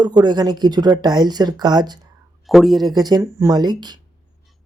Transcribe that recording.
করে এখানে কিছুটা টাইলসের কাজ করিয়ে রেখেছেন মালিক।